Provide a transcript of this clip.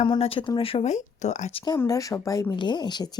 কেমন আছো তোমরা সবাই? তো আজকে আমরা সবাই মিলে এসেছি।